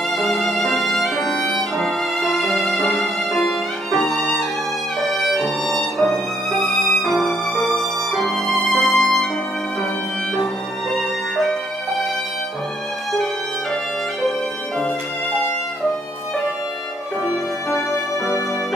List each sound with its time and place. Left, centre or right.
0.1 s violin: centre
6.6 s music: centre
11.0 s music: centre
17.7 s music: left